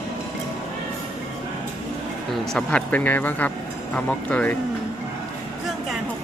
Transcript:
สัมผัสเป็นไงบ้างครับอามอกเตย เครื่องแกงเขา